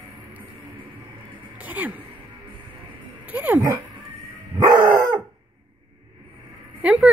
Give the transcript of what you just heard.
Get him. Get him. Emperor.